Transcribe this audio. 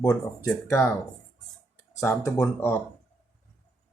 บนออก79 3ตัวบนออก